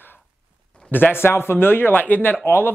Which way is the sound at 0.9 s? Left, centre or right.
Left.